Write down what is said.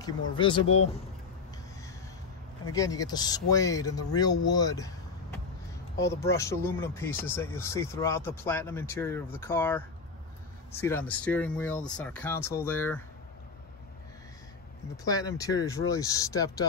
You more visible. And again, you get the suede and the real wood, all the brushed aluminum pieces that you'll see throughout the platinum interior of the car. See it on the steering wheel, the center console there. And the platinum interior is really stepped up.